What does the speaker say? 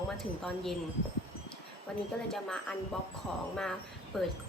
มาถึงตอนเย็น วันนี้ก็เลยจะมา unbox ของมาเปิด